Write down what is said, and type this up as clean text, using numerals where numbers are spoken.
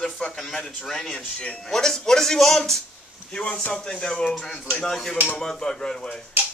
Motherfucking Mediterranean shit, man. What does he want? He wants something that will not give him a mud bug right away.